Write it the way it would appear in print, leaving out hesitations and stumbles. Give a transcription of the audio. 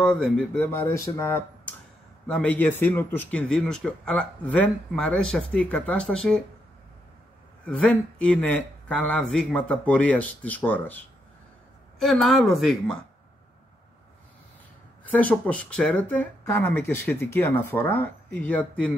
Δεν μ' αρέσει να μεγεθύνω τους κινδύνους, αλλά δεν μ' αρέσει αυτή η κατάσταση, δεν είναι καλά δείγματα πορείας της χώρας. Ένα άλλο δείγμα. Χθες, όπως ξέρετε, κάναμε και σχετική αναφορά για την